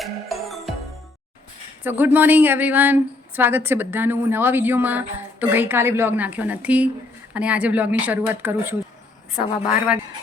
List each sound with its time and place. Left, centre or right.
0.0 s music: centre
1.8 s a woman's voice: centre